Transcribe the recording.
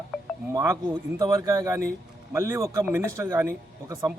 మాకు ఇంతవరకే కానీ మళ్ళీ ఒక్క మినిస్టర్ కానీ ఒక.